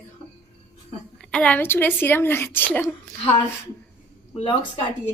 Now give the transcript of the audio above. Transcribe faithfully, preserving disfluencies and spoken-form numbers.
আর আমি চুলে সিরাম লাগাচ্ছিলাম। আর লক্স কাটিয়ে।